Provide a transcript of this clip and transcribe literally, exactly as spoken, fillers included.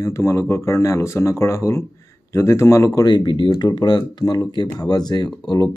তোমালোকৰ কাৰণে আলোচনা কৰা হ'ল। যদি তোমালোকৰ এই ভিডিঅ'টোৰ পৰা তোমালোকে ভাবা যে অলপ।